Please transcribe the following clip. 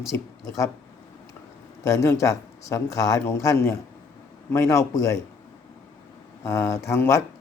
30 นะครับ แต่เนื่องจากสังขารของท่านเนี่ย ไม่เน่าเปื่อย ทางวัด